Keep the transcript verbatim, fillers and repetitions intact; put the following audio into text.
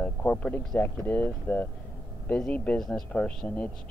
corporate executive, the busy business person. It's